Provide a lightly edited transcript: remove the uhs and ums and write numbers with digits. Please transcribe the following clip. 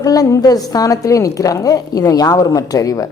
இந்த ஸ்தானத்திலே நிற்கிறாங்க. இதை யாவர் மற்ற அறிவார்.